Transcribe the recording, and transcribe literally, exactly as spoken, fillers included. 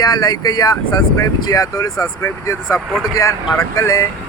Like ചെയ്യുക, subscribe ചെയ്യാത്തവർ subscribe ചെയ്ത് സപ്പോർട്ട് ചെയ്യാൻ മറക്കല്ലേ.